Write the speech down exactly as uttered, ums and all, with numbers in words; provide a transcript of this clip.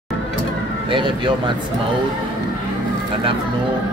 ערב יום העצמאות אנחנו.